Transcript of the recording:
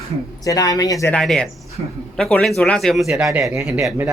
เสียดายไหมไงเสียดายแดด ถ้าคนเล่นโซลาร์เซลล์มันเสียดายแดดไงเห็นแดดไม่ได้